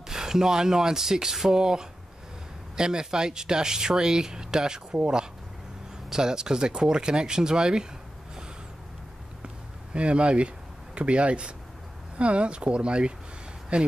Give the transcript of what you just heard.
9964 MFH-3-quarter. So that's because they're quarter connections, maybe? Yeah, maybe. Could be eighth. Oh, that's quarter maybe.